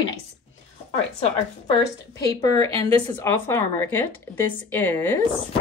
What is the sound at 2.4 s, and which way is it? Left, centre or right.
A woman's voice, centre.